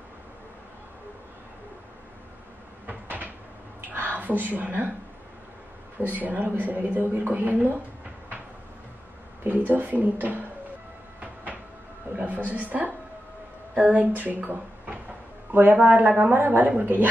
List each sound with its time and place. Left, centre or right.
2.9 s cupboard open or close: right
3.9 s speech: right
5.9 s a woman's voice: right
9.4 s a woman's voice: right
12.3 s a woman's voice: right